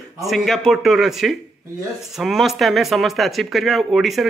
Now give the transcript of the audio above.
Singapore tour ଅଛି। ସମସ୍ତେ ଆମେ ସମସ୍ତେ ଆଚିଭ୍ କରିବା ଆଉ ଓଡ଼ିଶାରୁ।